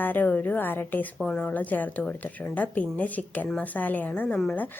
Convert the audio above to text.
ഒരു അര ടീസ്പൂണോളം ചേർത്ത് കൊടുത്തിട്ടുണ്ട്. പിന്നെ ചിക്കൻ മസാലയാണ് നമ്മൾ.